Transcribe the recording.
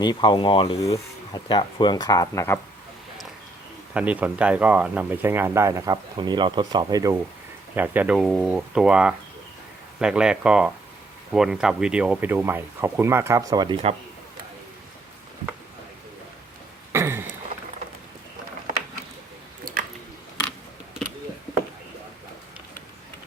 นี้เพลางอหรืออาจจะเฟืองขาดนะครับ ท่านที่สนใจก็นำไปใช้งานได้นะครับ ตรงนี้เราทดสอบให้ดู อยากจะดูตัว แรกๆก็ วนกลับวิดีโอไปดูใหม่ ขอบคุณมากครับ สวัสดีครับ